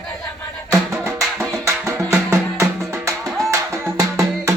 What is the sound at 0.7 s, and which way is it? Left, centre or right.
Music, right.